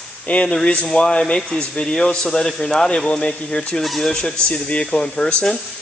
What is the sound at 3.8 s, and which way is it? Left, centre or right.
Speech, centre.